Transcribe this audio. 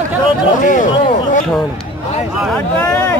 Pathan.